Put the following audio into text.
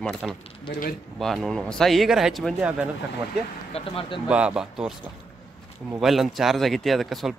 ಮಾಡ್ತಾನ. ಬರ್ರಿ ಬರ್ರಿ. ಬಾ ನೋಡು, ಹೊಸ ಈಗಾರ ಹೆಚ್ಚು ಬಂದು ಆ ಬ್ಯಾನರ್ ಕಟ್ ಮಾಡ್ತೀಯ? ಕಟ್ ಮಾಡ್ತೇನೆ. ಬಾ ಬಾ, ತೋರ್ಸ್ ಬಾ. ಮೊಬೈಲ್ ಒಂದು ಚಾರ್ಜ್ ಆಗೈತಿ, ಅದಕ್ಕೆ ಸ್ವಲ್ಪ.